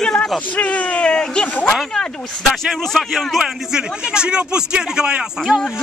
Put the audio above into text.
Și Ghimpu, unde ne-a adus? Da, și ai vrut să fac el în 2 ani de zile. Și ne-au pus chedică la asta.